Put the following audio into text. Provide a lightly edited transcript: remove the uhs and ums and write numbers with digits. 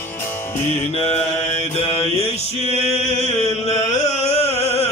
Yine de yeşiller.